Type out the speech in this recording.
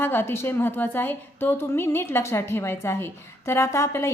भाग अतिशय महत्त्वाचा आहे, तो तुम्ही नीट लक्षात ठेवायचा आहे. तर आता आपल्याला.